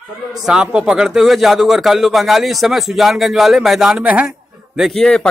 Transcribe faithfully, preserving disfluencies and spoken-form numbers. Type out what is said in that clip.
सांप को पकड़ते हुए जादूगर कल्लू बंगाली इस समय सुजानगंज वाले मैदान में है। देखिए।